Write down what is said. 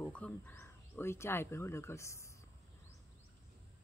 เครื่องเอ้ยจ่ายไปเท่าเลยก็